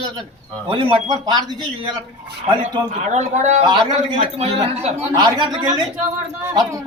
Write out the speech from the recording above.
Only మట్టి పని పార తీసి మళ్ళీ 6 గంటలకి వెళ్ళి.